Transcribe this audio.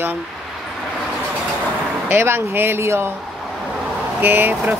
Evangelio que